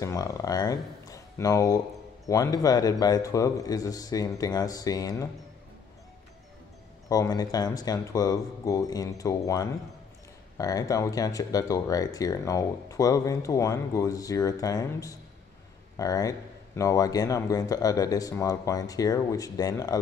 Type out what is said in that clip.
Alright, now 1 divided by 12 is the same thing as saying how many times can 12 go into 1? Alright, and we can check that out right here. Now 12 into 1 goes 0 times. Alright, now again I'm going to add a decimal point here, which then